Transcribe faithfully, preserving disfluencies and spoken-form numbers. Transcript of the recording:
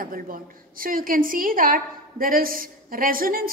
Double bond. So you can see that there is resonance.